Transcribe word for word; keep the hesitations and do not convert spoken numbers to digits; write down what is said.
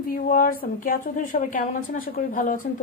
Viewers, আমি কেয়া চৌধুরী। সবাই কেমন আছেন? আশা করি ভালো আছেন। তো।